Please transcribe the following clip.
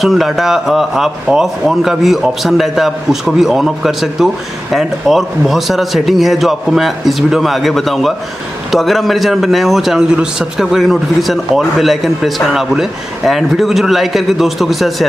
Data आप of on का भी ऑप्शन रहता है, आप उसको भी ऑन ऑफ कर सकते हो। एंड और बहुत सारा सेटिंग है जो आपको मैं इस वीडियो में आगे बताऊंगा। तो अगर आप मेरे चैनल पर नए हो, चैनल को जरूर सब्सक्राइब करके notification all bell icon press करना ना भूलें एंड वीडियो को जरूर लाइक करके दोस्तों के साथ शेयर।